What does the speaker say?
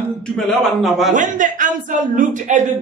Tumelo ya banna ba. When the answer looked at